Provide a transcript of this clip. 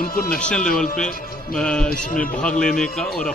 उनको national level पे इसमें भाग लेने का और।